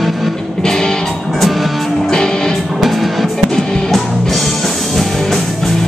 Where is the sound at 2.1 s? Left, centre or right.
Centre.